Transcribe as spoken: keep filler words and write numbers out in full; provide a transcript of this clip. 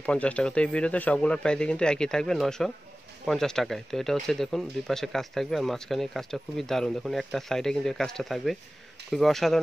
পঞ্চাশ টাকা। তো এই ভিডিওতে সবগুলোর প্রাইসে কিন্তু একই থাকবে নয়শো পঞ্চাশ টাকায়। তো এটা হচ্ছে দেখুন দুই পাশে কাজ থাকবে আর মাঝখানে কাজটা খুবই দারুণ। দেখুন একটা সাইডে কিন্তু এই কাজটা থাকবে, খুবই অসাধারণ।